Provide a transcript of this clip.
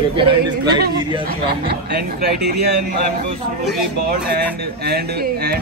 Behind his criteria from And criteria, and I'm goes totally bald and.